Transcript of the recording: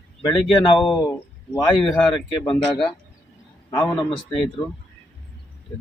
ಬೆಳಿಗ್ಗೆ ನಾವು ವಾಯುವಿಹಾರಕ್ಕೆ ಬಂದಾಗ ನಾವು ನಮ್ಮ ಸ್ನೇಹಿತರು.